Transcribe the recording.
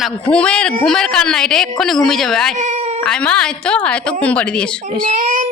না, ঘুমের ঘুমের কান্না এটা, এক্ষুনি ঘুমিয়ে যাবে। আয় আয় মা, আয় তো, আয় তো, ঘুম পাড়িয়ে দিয়ে এসো এসো।